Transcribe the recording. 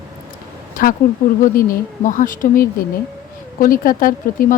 ঠাকুর পূর্বদিনে মহাষ্টমীর দিনে কলিকাতার প্রতিমা।